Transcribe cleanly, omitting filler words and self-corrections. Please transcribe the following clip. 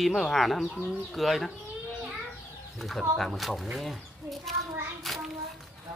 ꞌMá hả ꞌnớ, cười ꞌnớ. Đi khẩn cả một khổng đi.